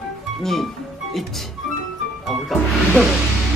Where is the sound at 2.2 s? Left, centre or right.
Centre.